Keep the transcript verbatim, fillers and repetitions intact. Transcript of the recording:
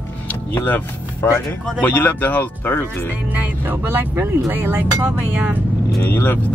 You left Friday? Well, you left the house Thursday. Thursday night though, but like really late, like twelve A M Yeah, you left.